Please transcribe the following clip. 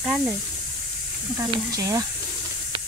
Cá này. Cá chế.